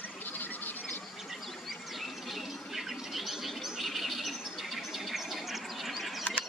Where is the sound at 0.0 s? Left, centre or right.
Left.